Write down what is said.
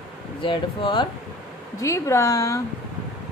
Z for zebra.